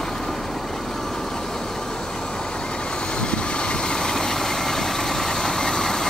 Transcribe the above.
(no speech)